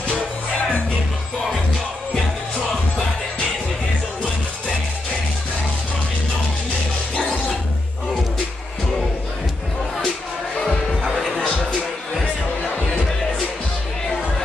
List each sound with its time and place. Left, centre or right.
11.3 s music: left